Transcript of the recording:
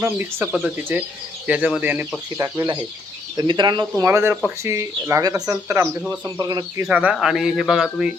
Mix पद्धतीचे याच्यामध्ये यांनी पक्षी टाकलेले आहेत. तर मित्रांनो, तुम्हाला जर पक्षी लागत असेल तर आमच्यासोबत संपर्क नक्की साधा. आणि हे बघा तुम्ही.